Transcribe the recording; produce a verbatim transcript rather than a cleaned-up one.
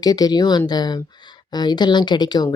தெரியும் அந்த இதெல்லாம் கிடைக்கும்.